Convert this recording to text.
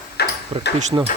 Практично.